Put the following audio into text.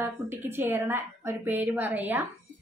കുട്ടിക്ക് ചേരണ ഒരു പേര് പറയുക.